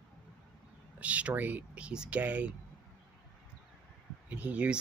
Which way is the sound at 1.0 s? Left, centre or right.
Centre.